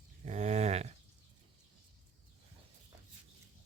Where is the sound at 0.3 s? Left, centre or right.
Right.